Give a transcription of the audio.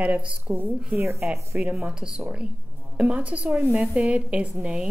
Head of school here at Freedom Montessori. The Montessori method is named